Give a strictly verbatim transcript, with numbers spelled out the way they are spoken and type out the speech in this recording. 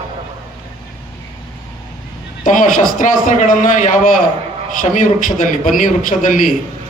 ತಮ್ಮ ಶಸ್ತ್ರಾಸ್ತ್ರಗಳನ್ನು ಯಾವ ಶಮಿ ವೃಕ್ಷದಲ್ಲಿ, ಬನ್ನಿ ವೃಕ್ಷದಲ್ಲಿ.